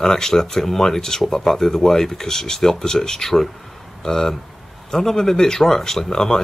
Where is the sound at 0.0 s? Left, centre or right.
Centre.